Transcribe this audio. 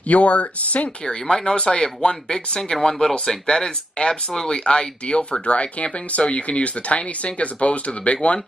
Your sink here, you might notice I have one big sink and one little sink. That is absolutely ideal for dry camping, so you can use the tiny sink as opposed to the big one.